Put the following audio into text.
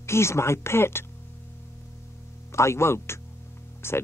He's my pet." "I won't," said